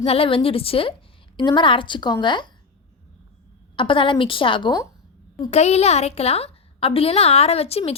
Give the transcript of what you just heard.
நல்லா வெந்துடுச்சு. இந்த மாதிரி அரைச்சிக்கோங்க. அப்போ நல்லா மிக்ஸ் ஆகும். கையில் அரைக்கலாம், அப்படி இல்லைன்னா ஆற வச்சு.